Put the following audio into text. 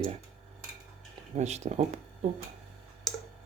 Бачите, оп, оп.